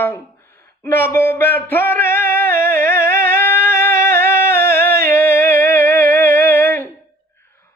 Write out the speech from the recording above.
নব ব্যথরে।